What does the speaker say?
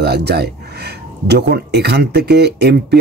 যায়। যখন এখান থেকে এমপি।